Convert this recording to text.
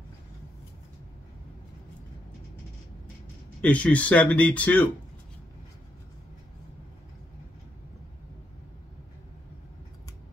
Issue 72.